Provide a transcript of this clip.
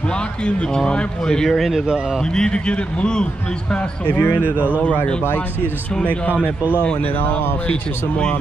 Blocking the driveway. If you're into the we need to get it moved. Please pass the if you're into the lowrider bikes, you just make a comment below, and then I'll feature some more on.